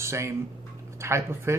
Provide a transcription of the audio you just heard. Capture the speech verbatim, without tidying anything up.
Same type of fish.